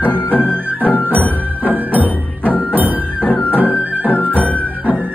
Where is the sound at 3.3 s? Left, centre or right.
Left.